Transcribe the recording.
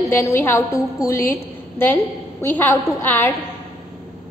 Then we have to cool it. Then we have to add.